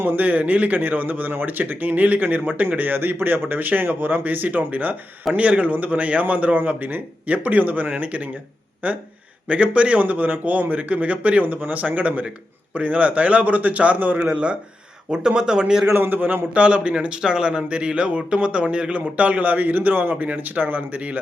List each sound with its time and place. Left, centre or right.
0.2 s a man's voice: right
10.0 s speech: right
14.3 s speech: right
15.9 s a man's voice: right
16.6 s a man's voice: right